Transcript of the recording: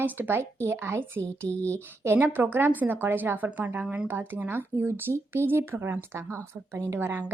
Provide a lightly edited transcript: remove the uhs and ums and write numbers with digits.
By AICTE. என்ன programs இந்த காலேஜில் ஆஃபர் பண்ணுறாங்கன்னு பார்த்தீங்கன்னா, UG, PG programs தாங்க ஆஃபர் பண்ணிட்டு வராங்க.